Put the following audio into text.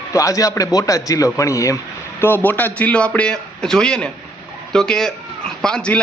તો આજે આપણે બોટાદ જિલ્લો ભણીએ એમ. તો બોટાદ જિલ્લો આપણે જોઈએ ને તો કે 5 જિલ્લા.